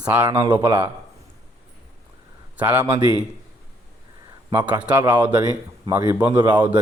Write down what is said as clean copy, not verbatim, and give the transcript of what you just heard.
సారణం లోపల చాలామంది మాకు కష్టాలు రావద్దని, మాకు ఇబ్బందులు రావద్దని.